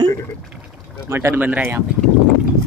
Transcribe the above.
Mutton बन रहा है यहाँ पे.